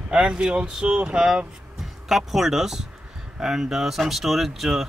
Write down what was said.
And we also have cup holders and some storage.